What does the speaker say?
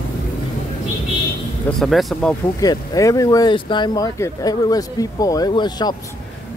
That's the best about Phuket. Everywhere is night market, everywhere is people, everywhere is shops.